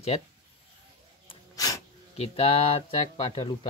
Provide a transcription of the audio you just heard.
Kita cek pada lubang.